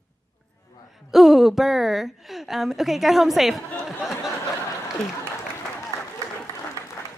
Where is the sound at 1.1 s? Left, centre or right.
Centre.